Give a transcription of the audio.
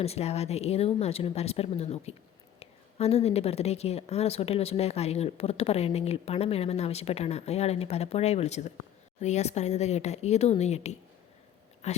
മനസ്സിലാകാതെ യദുവും അർജുനും പരസ്പരം ഒന്ന് നോക്കി. അന്ന് നിന്റെ ബർത്ത്ഡേക്ക് ആ റിസോർട്ടിൽ വെച്ചുണ്ടായ കാര്യങ്ങൾ പുറത്തു പറയണമെങ്കിൽ പണം വേണമെന്നാവശ്യപ്പെട്ടാണ് അയാൾ എന്നെ പലപ്പോഴായി വിളിച്ചത്. റിയാസ് പറയുന്നത് കേട്ട് ഏതോ ഒന്ന് ഞെട്ടി.